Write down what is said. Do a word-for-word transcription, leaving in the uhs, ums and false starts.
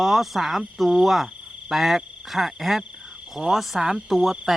อสามตัวแตกค่ะแอดขอสามตัวแต